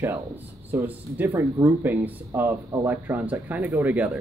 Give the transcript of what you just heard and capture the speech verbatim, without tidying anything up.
Shells. So it's different groupings of electrons that kind of go together.